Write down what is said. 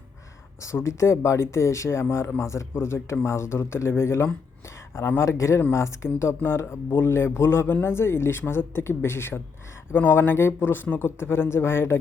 ছুটিতে বাড়িতে এসে আমার মাছের প্রজেক্টে মাছ ধরতে লেগে গেলাম। আর আমার ঘেরের মাছ কিন্তু আপনার বললে ভুল হবে না যে ইলিশ মাছের থেকে বেশি স্বাদ। এখন অনেকেই প্রশ্ন করতে পারেন যে ভাই এটা।